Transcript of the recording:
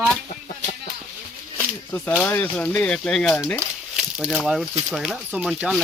So సరదా చేస్తారండి, ఎట్లా ఏం కాదండి, కొంచెం వాళ్ళు కూడా చూసుకోవాలి కదా. సో మన ఛానల్.